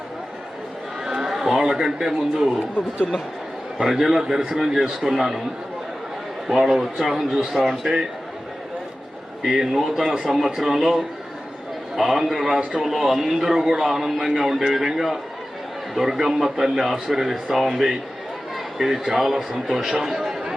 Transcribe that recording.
వాళ్ళకంటే ముందు ప్రజల దర్శనం చేసుకున్నాను. వాళ్ళ ఉత్సాహం చూస్తా ఉంటే ఈ నూతన సంవత్సరంలో ఆంధ్ర రాష్ట్రంలో అందరూ కూడా ఆనందంగా ఉండే విధంగా దుర్గమ్మ తల్లి ఆశీర్వదిస్తూ ఉంది. ఇది చాలా సంతోషం.